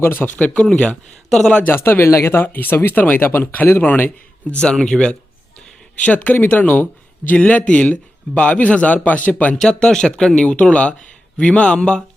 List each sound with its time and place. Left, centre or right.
0.0 s speech: left
0.3 s a man's voice: left
0.6 s speech: centre
1.7 s speech: left
2.5 s speech: left
4.4 s a man's voice: left
6.0 s a man's voice: left
9.6 s a man's voice: centre